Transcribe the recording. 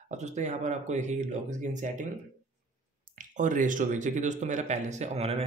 अब दोस्तों यहाँ पर आपको देखिए lock screen setting और रेस्टो भी, जो कि दोस्तों मेरा पहले से ऑन है।